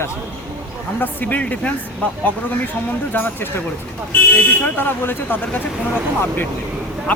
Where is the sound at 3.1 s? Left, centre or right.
Left.